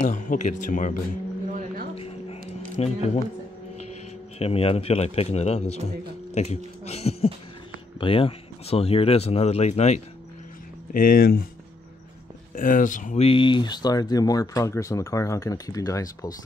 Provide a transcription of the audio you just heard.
No, we'll get it tomorrow, baby. You want it now? Yeah, if you want. I mean, I didn't feel like picking it up this one. Thank you. But yeah, so here it is, another late night. And as we start doing more progress on the car, I'm going to keep you guys posted.